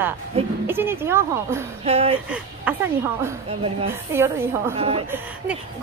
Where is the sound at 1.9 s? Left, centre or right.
Centre.